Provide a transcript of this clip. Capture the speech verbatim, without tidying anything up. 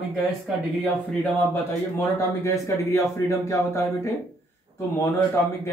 Gas का degree of freedom आप बताइए। मोनोटॉमिक गैस का degree of freedom क्या होता है बेटे? तो मोनोएटॉमिक।